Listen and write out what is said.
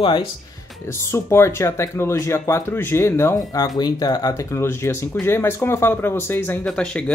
Suporte à tecnologia 4G, não aguenta a tecnologia 5G, mas como eu falo para vocês, ainda está chegando.